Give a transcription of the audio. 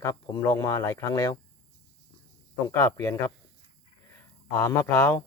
ครับผมลองมาหลายครั้งแล้ว ต้องกล้าเปลี่ยนครับ มะพร้าว